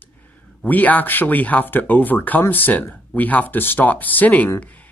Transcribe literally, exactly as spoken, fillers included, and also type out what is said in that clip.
We actually have to overcome sin. We have to stop sinning.